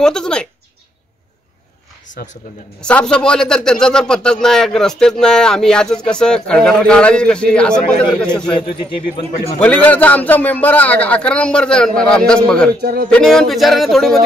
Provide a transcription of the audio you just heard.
होतच नाही. साफसफाईवाले तर त्यांचा जर पत्ताच नाही, रस्तेच नाही. आम्ही याच कसं खडखड काढायची कशी, असं पण तर कसं साहेब? पलीकडचा आमचा मेंबर 11 नंबरचा आहे रामदास मगर, त्यांनी येऊन बिचाराने थोडी.